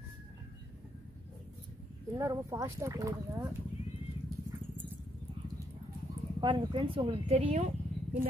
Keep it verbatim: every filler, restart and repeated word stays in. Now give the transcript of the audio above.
எல்லாம் ரொம்ப ஃபாஸ்ட்டாக போயிடுங்க. பாருங்கள் ஃப்ரெண்ட்ஸ், உங்களுக்கு தெரியும் இந்த.